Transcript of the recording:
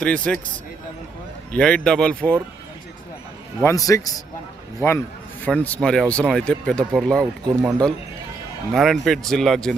36844161. Friends, మరి అవసరం అయితే పెద్దపొర్ల, ఉట్కూరు మండల్, నారాయణపేట జిల్లాకు చెందిన.